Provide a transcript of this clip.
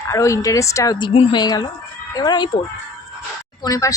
আরও ইন্টারেস্টটা দ্বিগুণ হয়ে গেল। এবার আমি পড়ব। 4:45।